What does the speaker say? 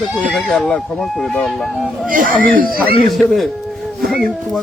করে থাকি আল্লাহ ক্ষমা করে দাও আল্লাহ। আমি স্বামী হিসেবে আমি তোমার।